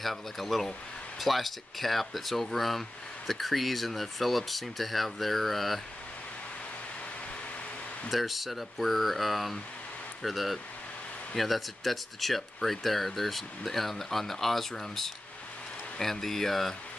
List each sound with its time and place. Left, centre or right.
0.0 s speech: centre
8.1 s speech: centre